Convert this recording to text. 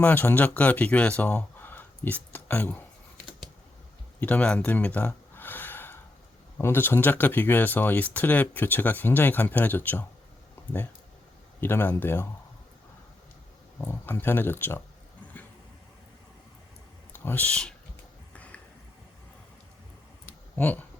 정말 전작과 비교해서 아이고, 이러면 안 됩니다. 아무튼 전작과 비교해서 이 스트랩 교체가 굉장히 간편해졌죠. 네, 이러면 안 돼요. 간편해졌죠. 아씨.